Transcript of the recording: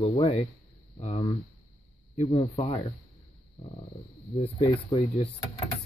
Away, it won't fire. This basically just